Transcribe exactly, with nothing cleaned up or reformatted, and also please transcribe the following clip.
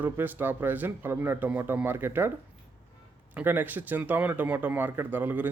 Rupees top price in Palamaner tomato market. ఇంకా next Chintamani tomato market ధరల గురించి.